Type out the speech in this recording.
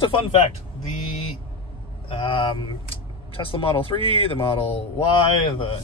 A fun fact, the Tesla Model 3, the Model Y, the